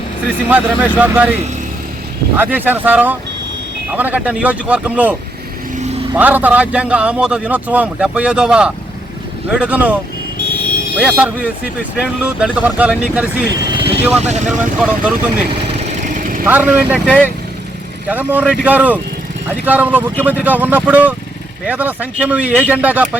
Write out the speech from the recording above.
శ్రీ సింహాద్రి రమేష్ బాబు గారి ఆదేశానుసారం అవనిగడ్డ నియోజకవర్గంలో భారత రాజ్యాంగ ఆమోద దినోత్సవం 75వ వేడుకను వైఎస్ఆర్సీపీ శ్రేణులు, దళిత వర్గాలన్నీ కలిసి విజయవంతంగా నిర్వహించుకోవడం జరుగుతుంది. కారణం ఏంటంటే, జగన్మోహన్ రెడ్డి గారు అధికారంలో ముఖ్యమంత్రిగా ఉన్నప్పుడు పేదల సంక్షేమం ఏజెండాగా.